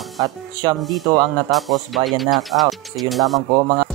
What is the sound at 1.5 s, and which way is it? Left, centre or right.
Speech, centre.